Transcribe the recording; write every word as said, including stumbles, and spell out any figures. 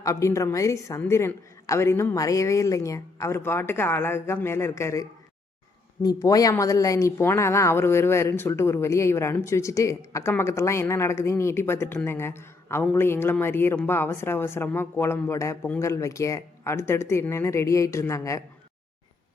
அப்படின்ற மாதிரி சந்திரன் அவர் இன்னும் மறையவே இல்லைங்க. அவர் பாட்டுக்கு அழகாக மேலே இருக்கார். நீ போயா முதல்ல, நீ போனாதான் அவர் வருவாருன்னு சொல்லிட்டு ஒரு வழியாக இவரை அனுப்பிச்சி வச்சுட்டு அக்கம் பக்கத்தெல்லாம் என்ன நடக்குதுன்னு எட்டி பார்த்துட்டு இருந்தேங்க. அவங்களும் எங்களை மாதிரியே ரொம்ப அவசர அவசரமாக கோலம் போட, பொங்கல் வைக்க, அடுத்தடுத்து என்னென்னு ரெடி ஆகிட்டு இருந்தாங்க.